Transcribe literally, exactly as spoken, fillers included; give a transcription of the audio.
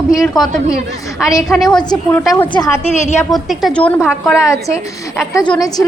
ভিড়, কত ভিড়। আর এখানে হচ্ছে পুরোটা হচ্ছে হাতির এরিয়া, প্রত্যেকটা জোন ভাগ করা আছে। একটা জোনে ছিল।